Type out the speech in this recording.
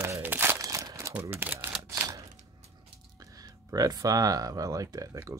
Right, what do we got? Brett Favre. I like that. That goes